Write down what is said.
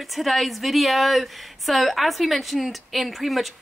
Today's video. So as we mentioned in pretty much